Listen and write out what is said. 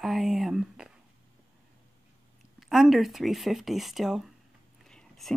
I am under 350 still.